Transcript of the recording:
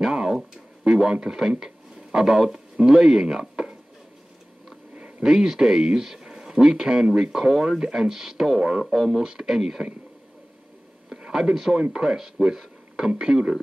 Now we want to think about laying up. These days, we can record and store almost anything. I've been so impressed with computers.